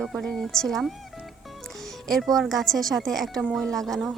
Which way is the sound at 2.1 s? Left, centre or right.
Centre.